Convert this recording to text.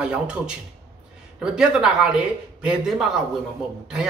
ရောင်းထုတ်ချင်တယ်။ဒါပေမဲ့ပြဿနာကလည်းဘယ်သင်းမှကဝယ်မှာမဟုတ်ဘူး။ဒဏ်